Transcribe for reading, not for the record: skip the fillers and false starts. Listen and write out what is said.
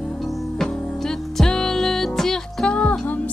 De te le dire comme